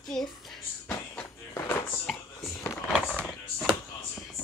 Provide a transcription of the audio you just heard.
Juice.